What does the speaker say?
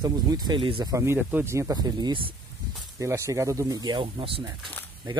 Estamos muito felizes, a família todinha tá feliz pela chegada do Miguel, nosso neto. Legal?